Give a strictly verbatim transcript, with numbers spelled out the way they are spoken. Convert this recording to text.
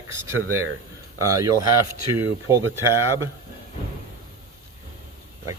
To there. Uh, you'll have to pull the tab like